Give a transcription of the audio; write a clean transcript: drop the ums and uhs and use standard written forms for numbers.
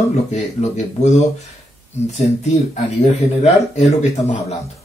Lo que puedo sentir a nivel general es lo que estamos hablando.